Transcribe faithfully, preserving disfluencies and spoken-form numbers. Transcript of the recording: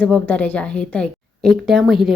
जबाबदाऱ्या ज्या आहेत त्या एकट्या महिले.